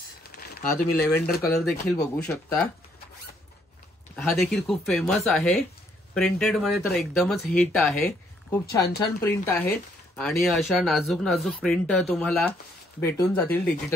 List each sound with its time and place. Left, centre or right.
0.4 s a sound: left
0.9 s speech: centre
4.1 s speech: centre
9.2 s speech: centre